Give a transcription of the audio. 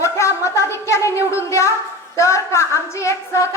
मोठ्या मताधिक्याने निवडून द्या. तर का आमची एक सहकारी.